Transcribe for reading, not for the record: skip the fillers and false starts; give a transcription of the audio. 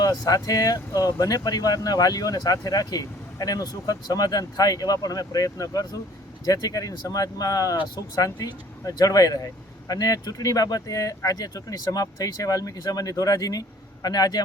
સાથે બંને પરિવારના વાલીઓને સાથે રાખી અને એનું સુખદ સમાધાન થાય એવા પણ અમે પ્રયત્ન કરશું, જેથી કરીને સમાજમાં સુખ શાંતિ જળવાઈ રહે. અને ચૂંટણી બાબતે આજે ચૂંટણી સમાપ્ત થઈ છે વાલ્મીકી સમાજની ધોરાજીની, અને આજે.